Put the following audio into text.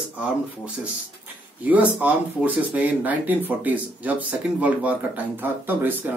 Armed forces. US armed forces में 1940s जब second world war का टाइम था, तब रिस्क।